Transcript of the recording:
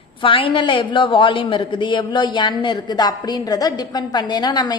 ஃபைனலில் எவ்வளோ வால்யூம் இருக்குது, எவ்வளோ என் இருக்குது அப்படின்றத டிபெண்ட் பண்ணுது. ஏன்னா நம்ம